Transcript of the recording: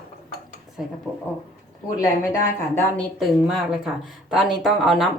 ใส่กระปุกโอ้พูดแรงไม่ได้ค่ะ ด้านนี้ตึงมากเลยค่ะ ด้านนี้ต้องเอาน้ำ